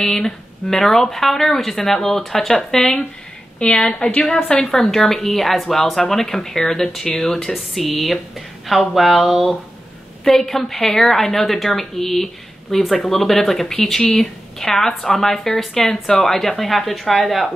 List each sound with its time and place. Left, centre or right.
0.0 s a woman's voice: centre
7.5 s a woman's voice: centre